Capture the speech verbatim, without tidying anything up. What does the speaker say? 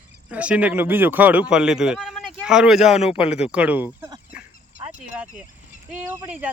સિનેક નું બીજું ખડ ઉપર લીધું. તમારે મને કેવું? સારું જવાનું ઉપર લીધું કડવું. સાચી વાત છે, એ ઉપડી.